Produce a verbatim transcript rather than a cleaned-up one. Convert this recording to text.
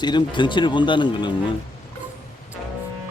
이런 경치를 본다는 거는 뭐.